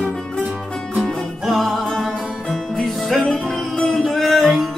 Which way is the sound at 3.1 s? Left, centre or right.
Centre.